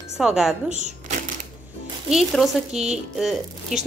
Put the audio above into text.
Salgados. E trouxe aqui, que isto